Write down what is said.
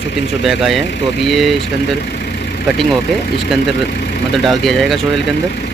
300 bag आए हैं। तो अभी ये इसके अंदर कटिंग होके इसके अंदर मतलब डाल दिया जाएगा सोयल के अंदर।